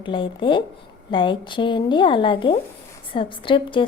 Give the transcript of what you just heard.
అయితే లైక్ చేయండి, అలాగే సబ్స్క్రైబ్.